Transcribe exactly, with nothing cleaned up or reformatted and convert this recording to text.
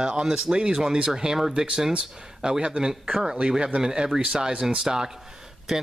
Uh, on this ladies one, these are Hammer Vixens. Uh, we have them in, currently, we have them in every size in stock.